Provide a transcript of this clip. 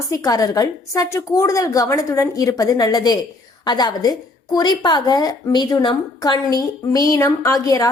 ராசிக்காரர்கள் சற்று கூடுதல் கவனத்துடன் இருப்பது நல்லது. அதாவது குறிப்பாக மிதுனம், கன்னி, மீனம் ஆகிய